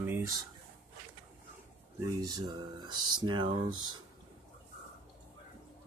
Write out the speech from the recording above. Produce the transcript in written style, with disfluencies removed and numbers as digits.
These snails.